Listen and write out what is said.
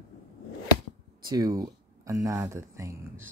To another things.